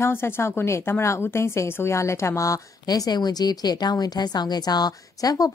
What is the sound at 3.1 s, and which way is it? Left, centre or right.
A woman's voice, left.